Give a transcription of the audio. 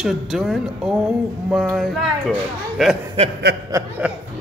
You're doing? Oh my God.